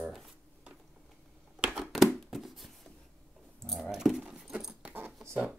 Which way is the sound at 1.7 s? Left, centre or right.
Centre.